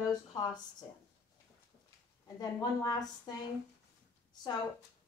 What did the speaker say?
Those costs in. And then one last thing. So